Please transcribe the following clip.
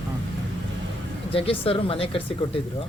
Jaggesh sir ಮನೆ ಕಟ್ಸಿ ಕೊಟ್ಟಿದ್ರು.